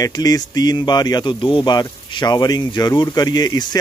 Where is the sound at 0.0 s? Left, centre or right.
Left.